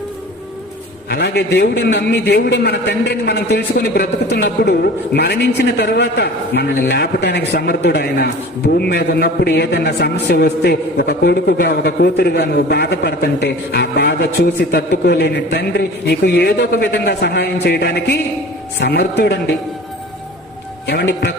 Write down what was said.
అలాగే దేవుడిని నమ్మి దేవుడే మన తండ్రిని మనం తెలుసుకుని బ్రతుకుతున్నప్పుడు మరణించిన తరువాత మనల్ని లేపటానికి సమర్థుడు ఆయన. భూమి మీద ఉన్నప్పుడు ఏదైనా సమస్య వస్తే ఒక కొడుకుగా ఒక కూతురుగా నువ్వు బాధపడుతుంటే ఆ బాధ చూసి తట్టుకోలేని తండ్రి నీకు ఏదో ఒక విధంగా సహాయం చేయడానికి సమర్థుడండి. ఏమండి?